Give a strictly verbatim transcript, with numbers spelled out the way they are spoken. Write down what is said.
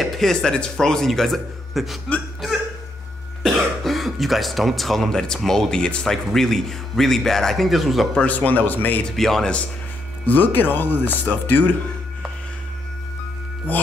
Pissed that it's frozen, you guys. You guys don't tell them that it's moldy. It's like really, really bad. I think this was the first one that was made, to be honest. Look at all of this stuff, dude. Whoa.